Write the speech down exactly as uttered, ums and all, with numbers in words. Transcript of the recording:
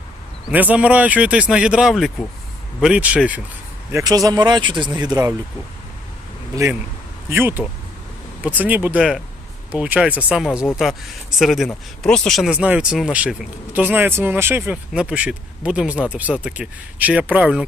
Не заморачуєтесь на гідравліку, беріть шифінг. Якщо заморачуєтесь на гідравліку, блін, юто. По ціні буде, получається, сама золота середина. Просто ще не знаю ціну на шифінг. Хто знає ціну на шифінг, напишіть. Будемо знати все-таки, чи я правильно.